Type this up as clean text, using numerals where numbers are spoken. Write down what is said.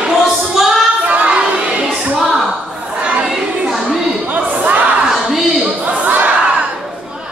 Bonswa. Bonswa. Salut. Salut.